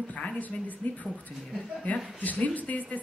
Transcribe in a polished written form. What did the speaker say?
Tragisch, wenn das nicht funktioniert. Ja? Das Schlimmste ist, das.